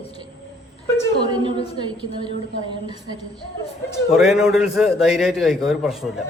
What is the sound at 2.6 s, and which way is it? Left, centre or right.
Speech, centre.